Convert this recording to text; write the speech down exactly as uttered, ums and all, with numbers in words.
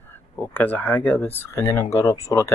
وكذا حاجة، بس خلينا نجرب صورة تانية.